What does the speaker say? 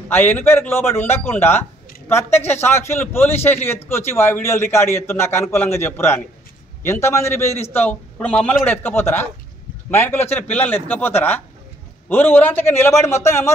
ఆ ఎంక్వైరీకి లోబడి ఉండకుండా ప్రత్యక్ష సాక్షుల్ని పోలీస్ స్టేషన్ ఎత్తుకొచ్చి వీడియోలు రికార్డు ఎత్తు, నాకు అనుకూలంగా చెప్పురా అని ఎంతమందిని బెదిరిస్తావు? ఇప్పుడు మమ్మల్ని కూడా ఎత్తుకపోతారా? మా వెనకలు వచ్చిన పిల్లల్ని ఎత్తుకపోతారా? ఊరు ఊరంతగా నిలబడి మొత్తం.